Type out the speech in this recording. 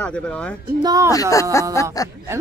Però, eh? No, no, no, no, no.